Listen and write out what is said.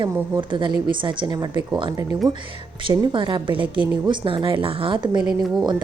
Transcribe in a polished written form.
ಮುಹೂರ್ತದಲ್ಲಿ ವಿಸರ್ಜನೆ ಮಾಡಬೇಕು ಅಂದರೆ ನೀವು ಶನಿವಾರ ಬೆಳಗ್ಗೆ ನೀವು ಸ್ನಾನ ಎಲ್ಲ ಆದಮೇಲೆ ನೀವು ಒಂದು